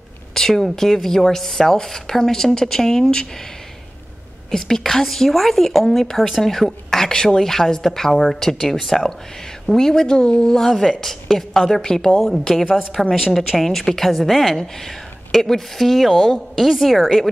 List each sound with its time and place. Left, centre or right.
0.3 s a sound: centre
0.7 s a woman's voice: centre
4.5 s a woman's voice: centre